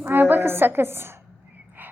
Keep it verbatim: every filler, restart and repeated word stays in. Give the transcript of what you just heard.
Ay, bakın sakız.